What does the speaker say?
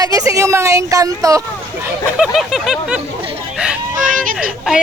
Nagising yung mga engkanto.